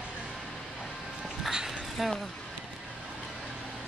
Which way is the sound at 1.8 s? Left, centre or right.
Centre.